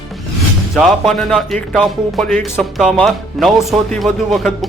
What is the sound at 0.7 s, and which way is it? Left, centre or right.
Speech, centre.